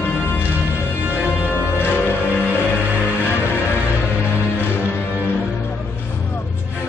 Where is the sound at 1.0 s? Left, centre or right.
Right.